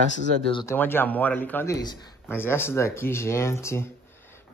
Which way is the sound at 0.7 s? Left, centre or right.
Centre.